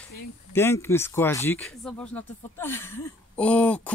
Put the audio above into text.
Piękny składzik. Zobacz na te fotele. O.